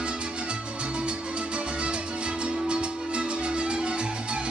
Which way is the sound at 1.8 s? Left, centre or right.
Right.